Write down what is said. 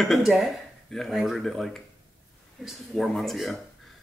You did? Yeah, I ordered it like 4 months ago.